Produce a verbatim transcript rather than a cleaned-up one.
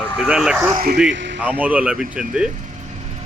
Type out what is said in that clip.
డిజైన్లకు తుది ఆమోదం లభించింది.